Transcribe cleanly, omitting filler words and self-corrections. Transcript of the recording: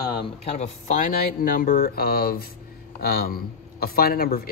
Kind of a finite number of